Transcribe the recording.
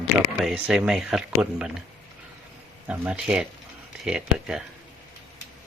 ต่อไปใส่ไม้ขัดก้นบัดนี้ เอามาแทก แทกแล้วก็